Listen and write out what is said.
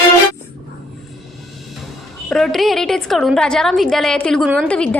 Rotary हेरिटेजकडून Rajaram विद्यालयातील Gunwant.